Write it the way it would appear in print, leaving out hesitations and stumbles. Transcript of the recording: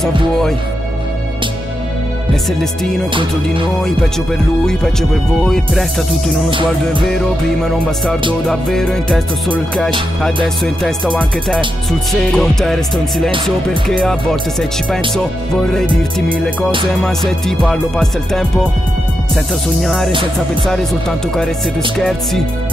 Vuoi? E se il destino è contro di noi, peggio per lui, peggio per voi. Resta tutto in uno sguardo, è vero. Prima ero un bastardo davvero, in testa ho solo il cash, adesso in testa ho anche te. Sul serio, con te resto in silenzio perché a volte se ci penso vorrei dirti mille cose, ma se ti parlo passa il tempo. Senza sognare, senza pensare, soltanto carezze e tuoi scherzi.